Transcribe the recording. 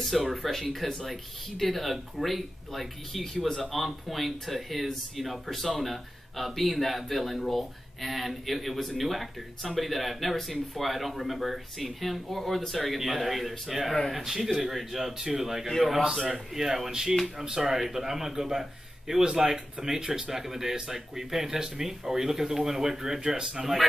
So refreshing because like he did a great, like he was on point to his, you know, persona, being that villain role, and it was a new actor, it's somebody that I've never seen before. I don't remember seeing him or the surrogate mother either. So yeah, right. And she did a great job too. Like, I mean, I'm sorry, yeah, when she, I'm sorry, but I'm gonna go back. It was like The Matrix back in the day. It's like, were you paying attention to me, or were you looking at the woman in a red dress? And I'm like,